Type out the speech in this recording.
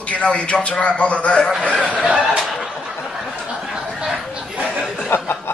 Fucking hell, you dropped a right bollock there, haven't you?